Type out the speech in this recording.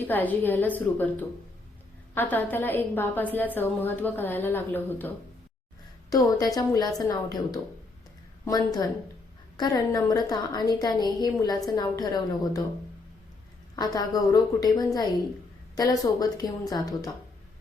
काळजी घ्यायला सुरू करतो. आता त्याला एक बाप असल्याचं महत्त्व कळायला लागलं होतं. तो त्याच्या मुलाचं नाव ठेवतो मंथन, कारण नम्रता आणि त्याने हे मुलाचं नाव ठरवलं होतं. आता गौरव कुठे पण जाईल त्याला सोबत घेऊन जात होता.